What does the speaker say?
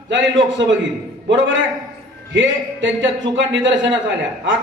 झाली, लोकसभा गेली, बरोबर आहे. हे त्यांच्या चुका निदर्शनास आल्या. आता.